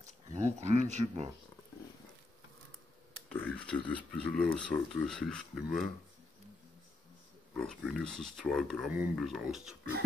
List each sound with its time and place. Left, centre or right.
0.0 s speech: right
3.3 s a sound: centre
4.1 s speech: centre
7.5 s speech: centre